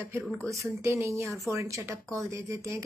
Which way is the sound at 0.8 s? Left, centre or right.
Right.